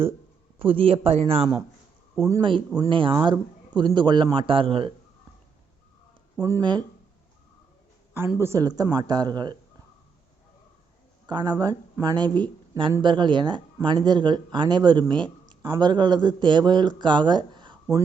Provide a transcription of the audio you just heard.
புதிய பரிணாமம். உண்மையில் உன்னை யாரும் புரிந்து கொள்ள மாட்டார்கள். உன்மேல் அன்பு செலுத்த மாட்டார்கள். கணவன், மனைவி, நண்பர்கள் என மனிதர்கள் அனைவருமே அவர்களது தேவைகளுக்காக.